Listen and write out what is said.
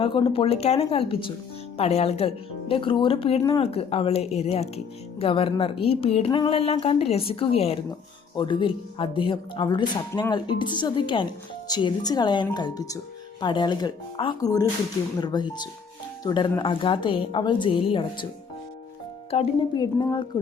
കൊണ്ട് പൊള്ളിക്കാനും കൽപ്പിച്ചു. പടയാളികളുടെ ക്രൂര പീഡനങ്ങൾക്ക് അവളെ ഇരയാക്കി. ഗവർണർ ഈ പീഡനങ്ങളെല്ലാം കണ്ട് രസിക്കുകയായിരുന്നു. ഒടുവിൽ അദ്ദേഹം അവളുടെ സ്വപ്നങ്ങൾ ഇടിച്ചു ചതയ്ക്കാനും ഛേദിച്ചു കളയാനും കൽപ്പിച്ചു. പടയാളികൾ ആ ക്രൂരകൃത്യം നിർവഹിച്ചു. തുടർന്ന് അഗാത്തയെ അവൾ ജയിലിലടച്ചു. കഠിന പീഡനങ്ങൾക്ക്.